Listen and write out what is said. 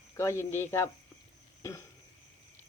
ก็ยินดีครับ